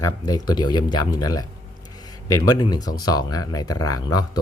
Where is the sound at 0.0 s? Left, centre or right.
Centre.